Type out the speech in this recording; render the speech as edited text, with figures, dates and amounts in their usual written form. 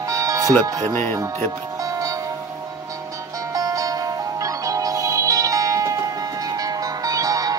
Flipping and dipping.